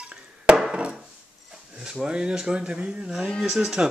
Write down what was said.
This wine is going to be in Angus's tummy.